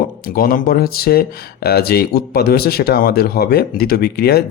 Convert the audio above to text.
গ নম্বর হচ্ছে যে উৎপাদ হয়েছে সেটা আমাদের হবে দ্বিতীয় বিক্রিয়ায়।